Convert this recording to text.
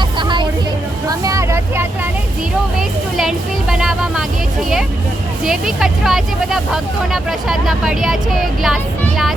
સહાયથી અમે આ રથયાત્રાને zero waste two landfill બનાવવા માંગીએ છીએ. જે બી કચરો આજે બધા ભક્તોના પ્રસાદના પડ્યા છે, ગ્લાસ.